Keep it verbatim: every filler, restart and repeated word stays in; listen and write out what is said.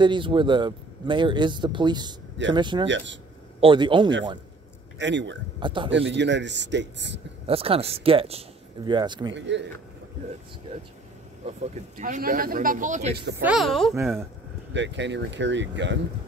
Cities where the mayor is the police Yeah. commissioner? Yes. Or the only Every- one? Anywhere. In I thought it was the United States. That's kind of sketch, if you ask me. Well, yeah. Fuck yeah, it's sketch. A fucking douchebag I don't know nothing about running the police politics, department so Yeah. that can't even carry a gun.